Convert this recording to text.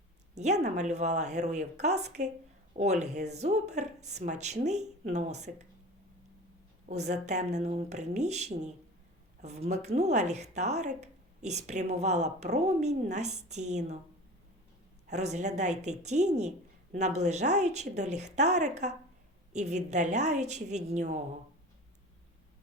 Я намалювала героїв казки Ольги Зубер "Смачний носик". У затемненому приміщенні вмикнула ліхтарик і спрямувала промінь на стіну. Розглядайте тіні, наближаючи до ліхтарика і віддаляючи від нього.